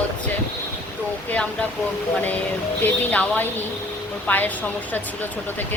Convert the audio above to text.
হচ্ছে। তো ওকে আমরা মানে বেবি নেওয়াইনি, ওর পায়ের সমস্যা ছিল ছোট থেকে।